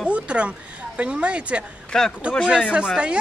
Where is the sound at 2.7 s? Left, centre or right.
Centre.